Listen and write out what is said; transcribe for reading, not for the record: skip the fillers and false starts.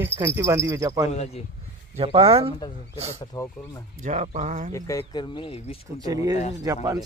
घंटी बांधी हुई जापान। जापान। करू ना। जापान। 1 एकर में 20 क्विंटल। चलिए, जापान।